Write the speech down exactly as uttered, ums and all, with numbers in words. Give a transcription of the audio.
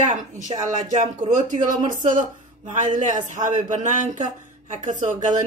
Insha Allah jaamka rootiga la marsado. Waxaan idin leeyahay, asxaabay, banaanka ha kasoo gadan.